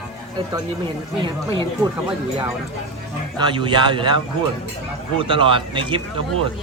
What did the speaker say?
เอ้ยตอนนี้ไม่เห็นพูดคำว่าอยู่ยาวนะ ก็อยู่ยาวอยู่แล้วพูดตลอดในคลิปก็พูด